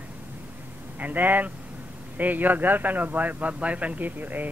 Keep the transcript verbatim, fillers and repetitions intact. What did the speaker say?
And then, say your girlfriend or boy, boyfriend give you a.